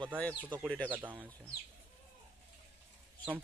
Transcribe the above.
পাতা 120 টাকা দাম আছে।